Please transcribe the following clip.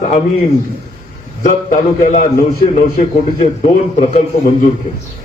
आम्ही जत तालुक्याला 900-900 कोटीचे दोन प्रकल्प मंजूर केले.